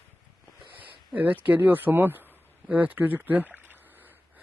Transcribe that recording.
Evet, geliyor somon. Evet, gözüktü.